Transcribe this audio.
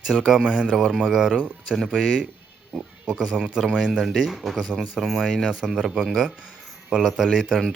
చిలకా మహేంద్ర వర్మ గారు చనిపోయి ఒక సంవత్సరం అయిందండి. ఒక సంవత్సరం అయిన సందర్భంగా వాళ్ళ తల్లిదండ్రులు.